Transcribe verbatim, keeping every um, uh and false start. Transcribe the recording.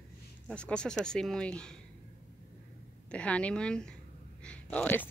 Las cosas así muy de honeymoon. Oh, este.